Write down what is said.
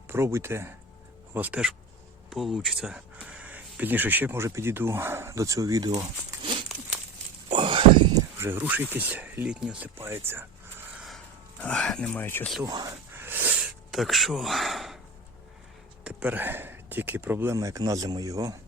Пробуйте, у вас теж вийде. Пізніше ще, може, підійду до цього відео. Ой, вже груші якісь літні осипаються. Ах, немає часу. Так що тепер тільки проблема, як на зиму його.